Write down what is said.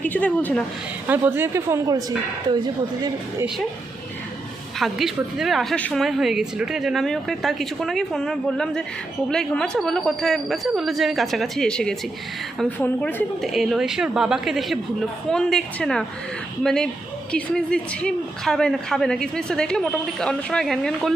কিছুতে ভুলছে না। আমি প্রতিদেবকে ফোন করেছি, তো ওই যে প্রতিদেব এসে, ভাগ্যিস প্রতিদেবের আসার সময় হয়ে গেছিলো, ঠিক আছে। আমি ওকে তার কিছুক্ষণ আগে ফোন বললাম যে বুবলাই ঘুমাচ্ছে? বললো কোথায় আছে? বললো যে আমি কাছাকাছি এসে গেছি। আমি ফোন করেছি, কিন্তু এলো, এসে ওর বাবাকে দেখে ভুললো, ফোন দেখছে না। মানে কিশমিশ দিচ্ছি, খাবে না, খাবে না। কিশমিশটা দেখলে মোটামুটি অন্য সময় ঘ্যান ঘ্যান করলে।